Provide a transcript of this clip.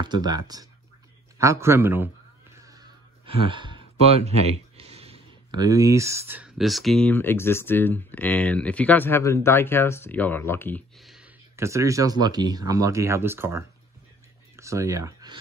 After that. How criminal. But hey, at least this game existed, and if you guys have it in diecast, y'all are lucky. Consider yourselves lucky. I'm lucky to have this car. So yeah.